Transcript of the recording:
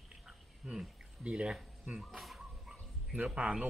ดีเลยไหม เนื้อปลานุ่ม